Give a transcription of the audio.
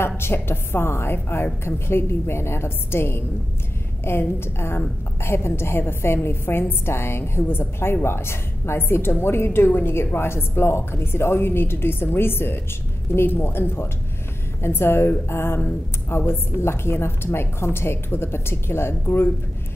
Chapter 5, I completely ran out of steam and happened to have a family friend staying who was a playwright. And I said to him, "What do you do when you get writer's block?" And he said, "Oh, you need to do some research. You need more input." And so I was lucky enough to make contact with a particular group.